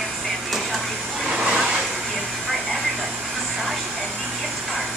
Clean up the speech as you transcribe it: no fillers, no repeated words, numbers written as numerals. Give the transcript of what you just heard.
Sandy Shop a gift for everybody. Massage Envy gift card.